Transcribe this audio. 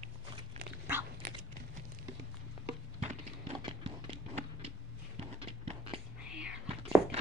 Bro. My hair look disgusting.